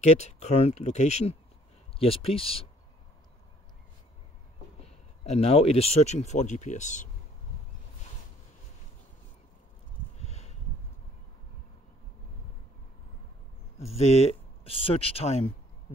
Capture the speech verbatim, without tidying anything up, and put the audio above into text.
Get current location. Yes, please. And now it is searching for G P S. The search time